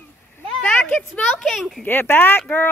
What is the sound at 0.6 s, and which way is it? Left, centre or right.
Speech, left.